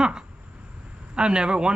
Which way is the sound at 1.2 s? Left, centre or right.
Right.